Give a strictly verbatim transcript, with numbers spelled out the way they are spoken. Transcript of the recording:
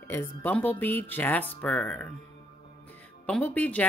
Is Bumblebee Jasper. Bumblebee Jasper.